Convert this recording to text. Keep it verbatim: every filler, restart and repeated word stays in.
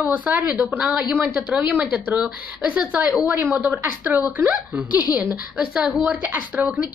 ساروی دوٚپُن آ یِمن تہِ ترٛٲو یِمن تہِ ترٛٲو۔ أسۍ حظ ژاے اور، یِمو دوٚپُن اَسہِ ترٛٲوٕکھ نہٕ کِہیٖنۍ نہٕ۔ أسۍ ژاے ہور تہِ، اَسہِ ترٛٲوٕکھ نہٕ۔